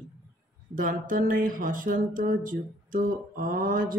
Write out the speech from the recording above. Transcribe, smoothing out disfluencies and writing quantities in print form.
দন্তন্বয় হসন্ত যুক্ত অ।